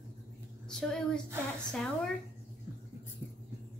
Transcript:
So it was that sour?